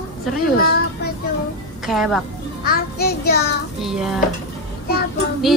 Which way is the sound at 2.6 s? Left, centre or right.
Left.